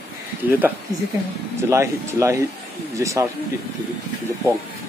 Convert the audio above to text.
Ki ta. Ki ta. Chilai hi, chilai hi, je sar ki, je pong.